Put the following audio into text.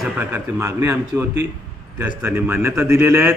अशा प्रकारची मागणी आमची होती, त्यास त्यांनी मान्यता दिलेली आहे.